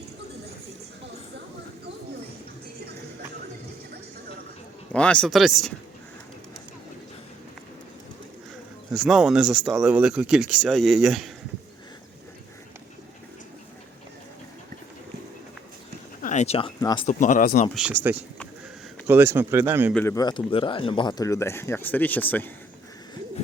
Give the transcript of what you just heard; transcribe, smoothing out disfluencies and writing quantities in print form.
12:30. Знову не застали велику кількість. Ай-яй-яй. Ай, чо, наступного разу нам пощастить. Колись ми прийдемо і біля бювету буде реально багато людей, як в старі часи.